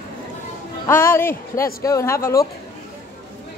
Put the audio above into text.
Allez, let's go and have a look.